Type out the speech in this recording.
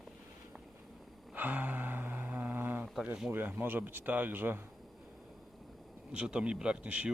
Tak jak mówię, może być tak, że to mi braknie sił.